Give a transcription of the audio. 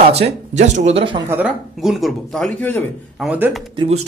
আছে, জাস্ট ওগুলো দ্বারা সংখ্যা দ্বারা গুণ করব, তাহলে কি হয়ে যাবে আমাদের ত্রিভুজটা।